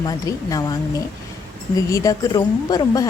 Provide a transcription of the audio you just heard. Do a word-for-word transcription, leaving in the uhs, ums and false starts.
மாதிரி நான் வாங்கினேன். இங்கே கீதாவுக்கு ரொம்ப ரொம்ப.